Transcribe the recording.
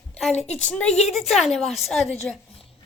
Yani içinde 7 tane var sadece.